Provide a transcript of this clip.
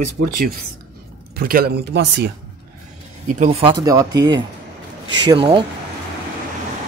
Esportivos, porque ela é muito macia. E pelo fato dela ter xenon.